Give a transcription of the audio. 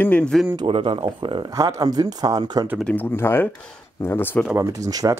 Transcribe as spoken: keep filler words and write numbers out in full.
In den Wind oder dann auch äh, hart am Wind fahren könnte mit dem guten Teil. Ja, das wird aber mit diesen Schwert